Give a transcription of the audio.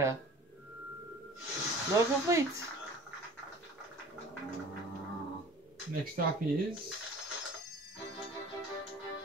Level complete. Next up is.